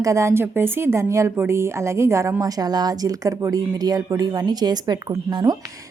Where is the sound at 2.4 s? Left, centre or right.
Right.